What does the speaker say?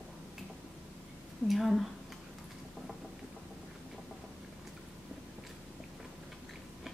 Ihana.